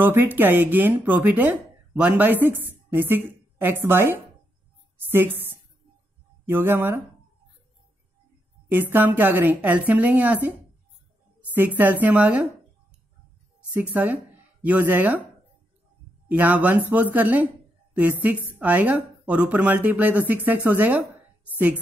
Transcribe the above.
Profit क्या है, gain profit है 1/6, नहीं 6x/6, ये हो गया हमारा। इसका हम क्या करेंगे, एलसीएम लेंगे, यहां से 6 एलसीएम आ गया, 6 आ गया, ये हो जाएगा, यहां 1 सपोज कर लें तो ये 6 आएगा और ऊपर मल्टीप्लाई तो 6x हो जाएगा, 6।